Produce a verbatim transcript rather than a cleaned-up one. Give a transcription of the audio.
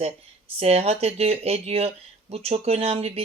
Seyahat ediyor. Bu çok önemli bir.